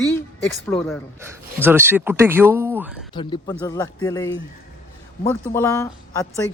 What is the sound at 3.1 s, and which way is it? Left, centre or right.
Speech, centre.